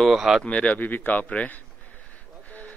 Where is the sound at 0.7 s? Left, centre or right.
Left.